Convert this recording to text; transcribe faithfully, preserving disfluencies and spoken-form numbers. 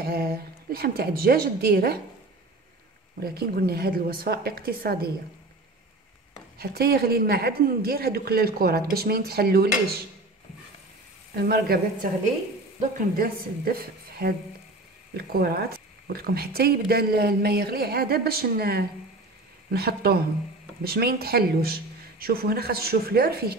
اللحم تاع الدجاج ديرة، ولكن قلنا هاد الوصفة اقتصادية. حتى يغلي الماء عاد ندير هذوك الكرات باش ما يتحلوليش. المرقه بدات تغلي، دوك نبدا نسدف في هاد الكرات. قلت لكم حتى يبدا الماء يغلي عادة باش نحطوهم باش ما ينتحلوش. شوفوا هنا خاص الشوفلور فيه.